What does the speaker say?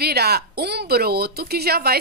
Virar um broto que já vai